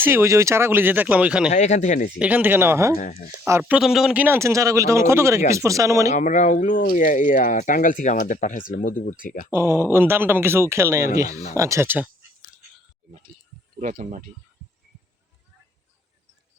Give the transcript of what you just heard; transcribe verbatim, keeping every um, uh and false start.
ওই যে ওই চারাগুলি যে দেখলাম ওইখানে, হ্যাঁ, এখান থেকে নিয়েছি। এখান থেকে নেওয়া। হ্যাঁ। হ্যাঁ হ্যাঁ। আর প্রথম যখন কিনে আনছেন চারাগুলি তখন কত করে পিস পড়ছে আনুমানিক? আমরা ওগুলো ইয়া- ইয়া, টাঙ্গাইল থেকে আমাদের পাঠাইছিল, মধুপুর থেকে। ও, দাম টাম কিছু খেয়াল নাই আর কি। না, না। আচ্ছা আচ্ছা। মাটি, পুরাতন মাটি।